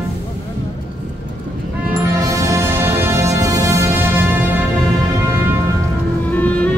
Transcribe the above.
(no speech)